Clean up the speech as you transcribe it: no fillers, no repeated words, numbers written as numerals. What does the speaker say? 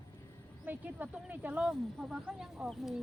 ไม่คิดว่าตรงนี้จะล่ม เพราะว่าเขายังออกไม่